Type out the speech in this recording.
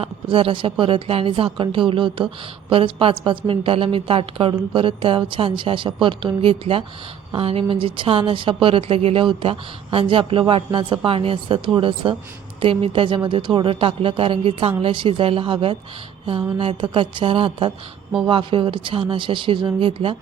जराशा परतल्या आणि झाकण ठेवलं होतं. परत 5-5 मिनटाला मी ताट काढून परत त्या छानशा अशा परतून घेतल्या आणि म्हणजे छान अशा परतल्या गेल्या होत्या. आणि जे आपलं वाटणाचं पाणी असतं थोडंसं, ते मी त्याच्यामध्ये थोडं टाकलं, कारण की चांगल्या शिजायला हव्यात, नाहीतर कच्च्या राहतात. मग वाफेवर छान अशा शिजून घेतल्या.